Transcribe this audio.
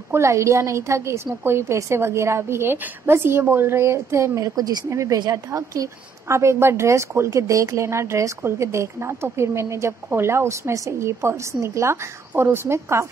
बिल्कुल आइडिया नहीं था कि इसमें कोई पैसे वगैरह भी है। बस ये बोल रहे थे मेरे को जिसने भी भेजा था कि आप एक बार ड्रेस खोल के देख लेना, ड्रेस खोल के देखना। तो फिर मैंने जब खोला उसमें से ये पर्स निकला और उसमें काफ़ी।